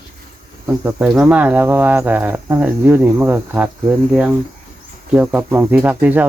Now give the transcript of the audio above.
มันก็ไปมาๆ แล้ว เพราะว่าก็มันอยู่นี่มันก็ขาดเขินเรื่องเกี่ยวกับหม่องที่พักที่เซา